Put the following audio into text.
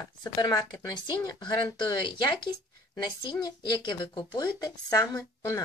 Супермаркет насіння гарантує якість насіння, яке ви купуєте саме у нас.